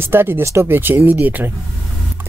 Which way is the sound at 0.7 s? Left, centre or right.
Right.